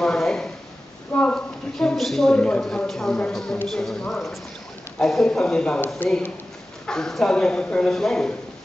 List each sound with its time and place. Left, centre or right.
0.0 s a sound: centre
1.8 s speech: centre
6.9 s speech: centre